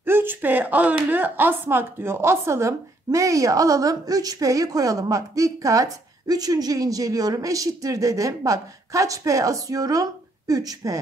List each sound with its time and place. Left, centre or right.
0.0 s speech: right